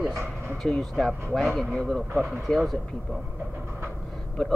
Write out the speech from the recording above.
Until you stop wagging your little fucking tails at people. But